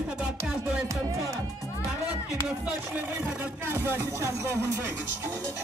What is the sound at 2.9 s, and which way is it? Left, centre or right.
Speech, right.